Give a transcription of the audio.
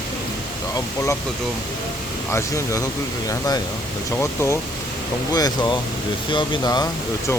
좀 볼락도 좀 아쉬운 녀석들 중에 하나예요. 저것도 동부에서 이제 수협이나 이쪽.